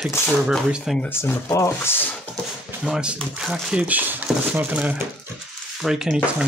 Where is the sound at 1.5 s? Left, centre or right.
Left.